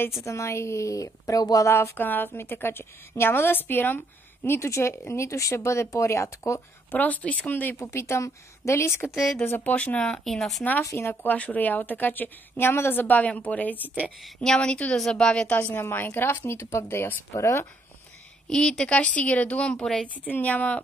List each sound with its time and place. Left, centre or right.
0.2 s a woman's voice: left
2.0 s a woman's voice: left
6.9 s a woman's voice: left
7.8 s a woman's voice: left
9.1 s speech: centre
9.6 s a woman's voice: left
9.9 s a woman's voice: centre
11.0 s a woman's voice: left
13.0 s a woman's voice: left
14.2 s a woman's voice: centre
15.7 s a woman's voice: left
18.5 s a woman's voice: centre
20.2 s a woman's voice: left